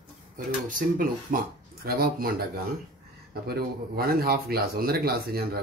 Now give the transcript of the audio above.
ഒരു സിമ്പിൾ ഉപ്മാ, റവ ഉപ്മാ ഉണ്ടാക്കുകയാണ്. അപ്പോൾ ഒരു 1.5 ഗ്ലാസ്, 1.5 ഗ്ലാസ് ഞാൻ റവ.